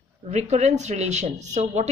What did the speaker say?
Recurrence relation. So what